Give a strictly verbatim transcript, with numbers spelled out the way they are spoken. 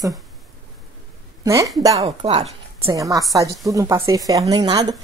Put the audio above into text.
Né? Dá, ó, claro, sem amassar de tudo, não passei ferro nem nada.